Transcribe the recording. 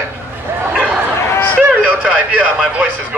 Stereotype, yeah, my voice is going.